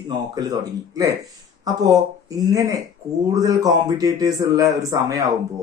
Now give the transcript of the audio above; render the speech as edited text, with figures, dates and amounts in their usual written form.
നോക്കൽ തുടങ്ങി അല്ലെ? അപ്പോ ഇങ്ങനെ കൂടുതൽ കോമ്പറ്റേറ്റേഴ്സ് ഉള്ള ഒരു സമയമാവുമ്പോ.